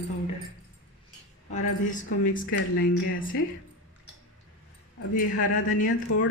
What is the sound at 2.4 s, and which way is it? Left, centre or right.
Speech, left.